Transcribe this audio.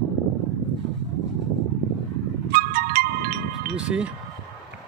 You see?